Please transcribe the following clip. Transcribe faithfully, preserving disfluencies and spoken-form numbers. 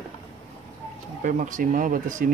Sampai maksimal batas sini.